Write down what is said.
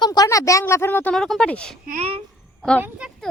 এরকম করে না ব্যাং লাফের মতন, ওরকম পারিস? হ্যাঁ। কর। ব্যাঙ।